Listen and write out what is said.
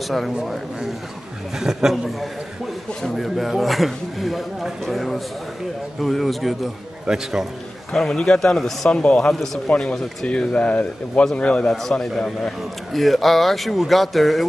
Outside and we're like, man, it's gonna be a bad. But it was good though. Thanks, Connor. Connor, when you got down to the Sun Bowl, how disappointing was it to you that it wasn't really that sunny down there? Yeah, I actually we got there. It